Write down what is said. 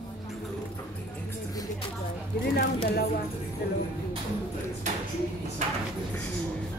Binibili ko, guys. Bili lang dalawa. 2 kilo.